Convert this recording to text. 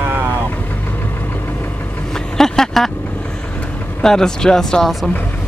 Wow. That is just awesome.